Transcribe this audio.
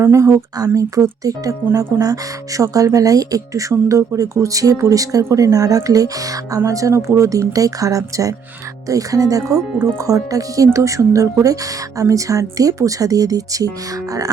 হোক আমি প্রত্যেকটা কোনা কোনা সকালবেলায় একটু সুন্দর করে গুছিয়ে পরিষ্কার করে না রাখলে আমার যেন পুরো দিনটাই খারাপ যায়। তো এখানে দেখো পুরো ঘরটাকে কিন্তু সুন্দর করে আমি ঝাড় দিয়ে পোছা দিয়ে দিচ্ছি। আর